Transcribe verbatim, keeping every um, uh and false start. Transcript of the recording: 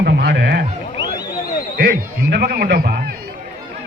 மாடு. ஏய், இந்த பக்கம் கொண்டு வாப்பா.